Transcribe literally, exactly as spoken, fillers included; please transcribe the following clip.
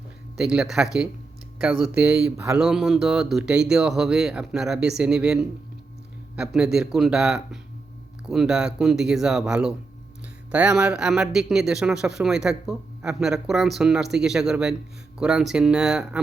তো এগুলা থাকে। কাজতেই ভালো মন্দ দুটাই দেওয়া হবে, আপনারা বেছে নেবেন আপনাদের কোনটা কোনটা কোন দিকে যাওয়া ভালো। তাই আমার আমার দিক নির্দেশনা সবসময় থাকবো, আপনারা কোরআন সুন্নার চিকিৎসা করবেন, কোরআন সুন্নাহ।